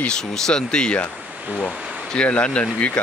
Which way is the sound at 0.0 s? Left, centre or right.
Centre.